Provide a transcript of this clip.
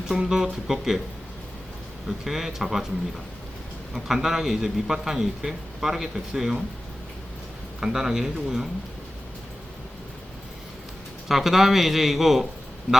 좀 더 두껍게 이렇게 잡아줍니다. 간단하게 이제 밑바탕이 이렇게 빠르게 됐어요. 간단하게 해주고요. 자, 그 다음에 이제 이거.